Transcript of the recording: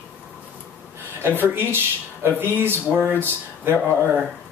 And for each of these words, there are